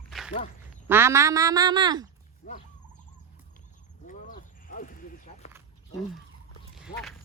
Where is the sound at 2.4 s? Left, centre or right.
Centre.